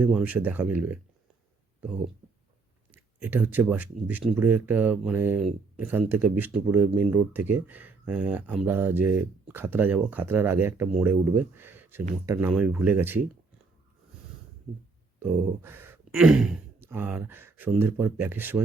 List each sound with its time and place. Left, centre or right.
0.0 s speech: centre
2.9 s speech: centre
15.2 s speech: centre